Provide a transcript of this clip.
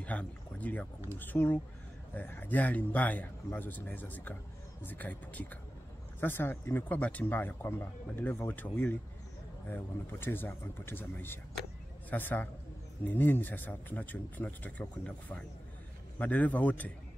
Kujihami kwa ajili ya kunusuru ajali mbaya ambazo zinaweza zikaepukika. Sasa imekuwa bahati mbaya kwamba madereva wote wawili wamepoteza maisha. Sasa ni nini sasa tunachotakiwa kwenda kufanya? Madereva wote.